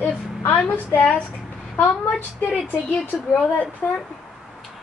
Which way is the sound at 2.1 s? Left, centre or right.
Left.